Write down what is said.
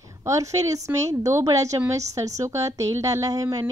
और फिर इसमें 2 बड़ा चम्मच सरसों का तेल डाला है मैंने।